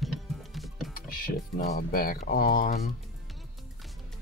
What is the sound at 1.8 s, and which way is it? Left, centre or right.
Speech, left.